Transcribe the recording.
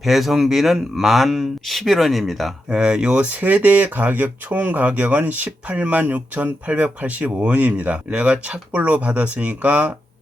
배송비는 10,011원입니다. 요 세 대의 가격, 총 가격은 186,885원입니다. 내가 착불로 받았으니까